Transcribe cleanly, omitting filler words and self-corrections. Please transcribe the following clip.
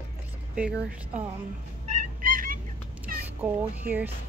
Bigger skull here.